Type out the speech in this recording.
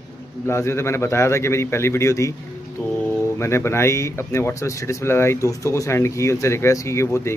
लाजमी से मैंने बताया था कि मेरी पहली वीडियो थी, तो मैंने बनाई, अपने व्हाट्सएप स्टेटस पर लगाई, दोस्तों को सेंड की, उनसे रिक्वेस्ट की कि वो देखें।